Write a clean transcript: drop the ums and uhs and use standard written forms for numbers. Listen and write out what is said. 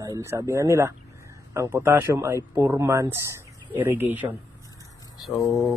Dahil sabi nga nila, ang potassium ay poor man's irrigation. So,